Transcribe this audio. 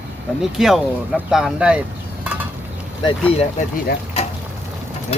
ตอนนี้เคี่ยวน้ำตาลได้ที่แล้วได้ที่แล้ว